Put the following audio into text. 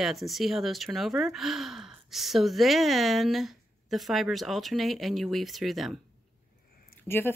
And see how those turn over? So then the fibers alternate and you weave through them. Do you have a